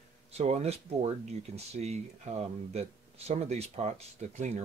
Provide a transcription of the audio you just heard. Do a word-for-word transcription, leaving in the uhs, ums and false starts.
So on this board you can see um, that some of these pots, the cleaner